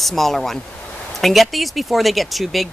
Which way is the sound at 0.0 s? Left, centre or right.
Centre.